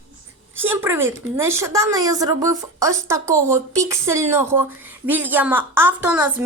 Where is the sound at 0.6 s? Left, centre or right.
Centre.